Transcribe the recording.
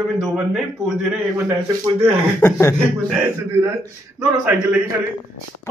में दो बंदे पोज दे रहे हैं, एक बंदा ऐसे पोज दे रहा है, एक बंदा ऐसे दे रहा है, दोनों साइकिल लेके खड़े।